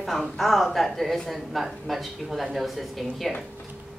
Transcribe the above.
Found out that there isn't much people that knows this game here.